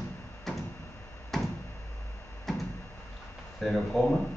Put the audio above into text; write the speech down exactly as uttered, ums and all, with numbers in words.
cero coma.